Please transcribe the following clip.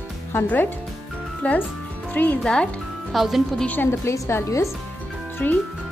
100 plus 3 is at 1000 position and the place value is 3.